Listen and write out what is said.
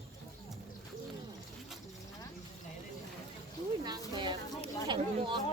อุ้ยนางแบบแข่ง